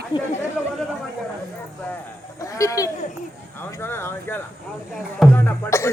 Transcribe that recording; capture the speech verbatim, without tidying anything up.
தெருல உததான் வாங்கிறான். அவன் சொன்னான், அவன் கேளான். சொன்னான்டா, படு.